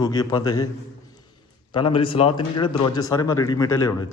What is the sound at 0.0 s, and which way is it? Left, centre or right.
Speech, centre.